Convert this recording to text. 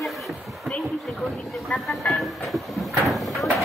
20 secondi 76.